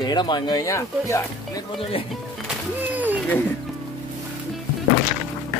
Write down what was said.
Thế là mọi người nhá. Lên vô đi.